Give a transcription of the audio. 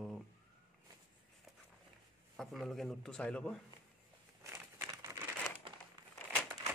আপোনালোকে নোটটো চাই ল'ব।